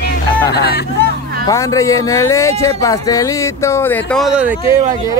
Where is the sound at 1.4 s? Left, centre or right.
Centre.